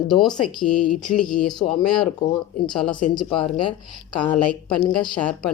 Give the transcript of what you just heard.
தோசைக்கு, இட்லிக்கு செம்மையாக இருக்கும். இன்ஷால்லா செஞ்சு பாருங்கள். லைக் பண்ணுங்கள், ஷேர் பண்ணுங்கள்.